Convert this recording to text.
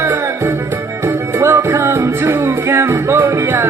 Welcome to Cambodia.